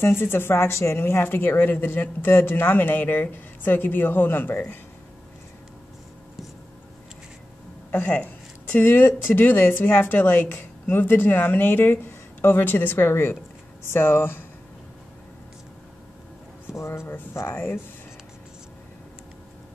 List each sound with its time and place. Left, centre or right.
0.0 s speech: left
7.9 s speech: left
16.7 s speech: left